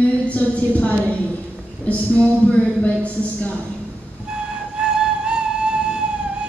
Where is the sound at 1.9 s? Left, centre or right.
Left.